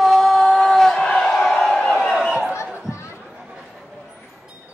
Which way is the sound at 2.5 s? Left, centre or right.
Left.